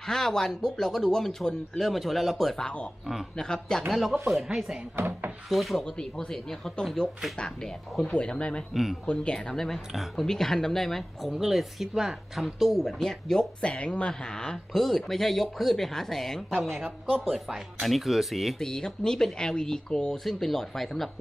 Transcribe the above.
5 วันปุ๊บเราก็ดูว่ามันชนเริ่มมาชนแล้วเราเปิดฝาออก นะครับจากนั้นเราก็เปิดให้แสงเขาตัวปกติ process เนี่ยเขาต้องยกไปตากแดด คนป่วยทำได้ไหม คนแก่ทำได้ไหม คนพิการทำได้ไหม ผมก็เลยคิดว่าทำตู้แบบเนี้ยยกแสงมาหาพืช ไม่ใช่ยกพืชไปหาแสงทำไงครับ ก็เปิดไฟ อันนี้คือสี สีครับ นี่เป็น LED Glow ซึ่งเป็นหลอดไฟสำหรับ